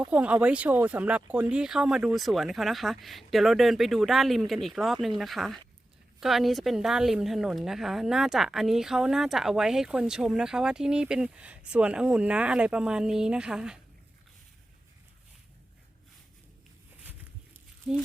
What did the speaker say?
คงเอาไว้โชว์สำหรับคนที่เข้ามาดูสวนเขานะคะ เดี๋ยวเราเดินไปดูด้านริมกันอีกรอบนึงนะคะ ก็อันนี้จะเป็นด้านริมถนนนะคะ น่าจะอันนี้เขาน่าจะเอาไว้ให้คนชมนะคะ ว่าที่นี่เป็นสวนองุ่นนะอะไรประมาณนี้นะคะ นี่